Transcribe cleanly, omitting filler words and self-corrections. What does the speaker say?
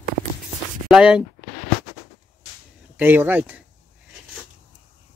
Layan. Okay, alright.